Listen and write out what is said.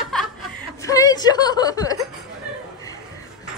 大丈夫。